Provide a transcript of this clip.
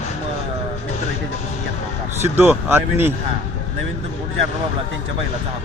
मित्र आहे, त्याच्यापासून घेतला होता. सिद्धो आत्नी. हा, नवीन तुमकोट जाटर बाबला त्यांच्या बैलाचा हा.